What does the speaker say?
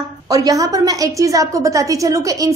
और यहाँ पर मैं एक चीज आपको बताती चलूं कि इन